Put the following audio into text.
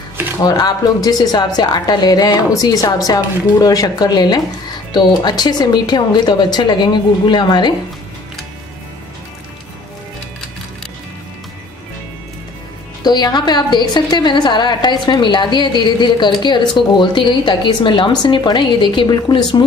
और आप लोग जिस हिसाब से आटा ले रहे हैं उसी हिसाब से आप गुड़ और शक्कर ले लें, तो अच्छे से मीठे होंगे तब अच्छे लगेंगे गुलगुले हमारे। तो यहाँ पे आप देख सकते हैं मैंने सारा आटा इसमें मिला दिया है धीरे धीरे करके और इसको घोलती गई ताकि इसमें लम्स नहीं पड़े। ये देखिए बिल्कुल स्मूथ।